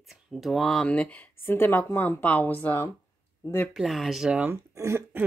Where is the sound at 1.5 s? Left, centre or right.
Left.